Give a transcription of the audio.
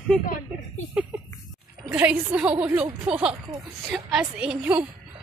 Guys, nahulog po ako. As in, yung